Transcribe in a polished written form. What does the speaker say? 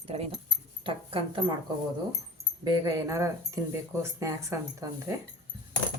ರವೆಯಿಂದ ಟಕ್ ಅಂತ ಮಾಡ್ಕೋಬೋದು. ಬೇಗ ಏನಾರ ತಿನ್ನಬೇಕು ಸ್ನ್ಯಾಕ್ಸ್ ಅಂತಂದರೆ.